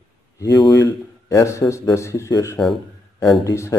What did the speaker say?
He will assess the situation and decide.